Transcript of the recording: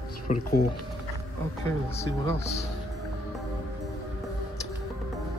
It's pretty cool. Okay, let's see what else.